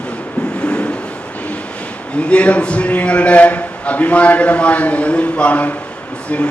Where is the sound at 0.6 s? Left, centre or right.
Centre.